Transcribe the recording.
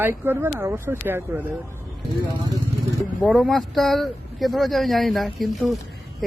Like করবেন আর অবশ্যই share করে দেবেন। বড় মাছটার কে ধরেছে আমি জানি না, কিন্তু।